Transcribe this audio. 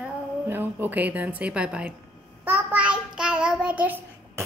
No? Okay then, say bye-bye. Bye-bye, Skylar.